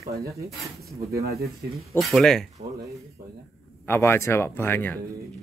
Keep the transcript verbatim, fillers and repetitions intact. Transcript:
Banyak sih, sebutin aja di sini. Oh, boleh. Boleh, ini banyak. Apa aja, Pak? Banyak. Dari.